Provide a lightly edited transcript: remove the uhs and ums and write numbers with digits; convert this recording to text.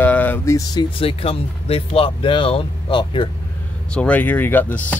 These seats, they flop down. Oh, here. So right here you got this.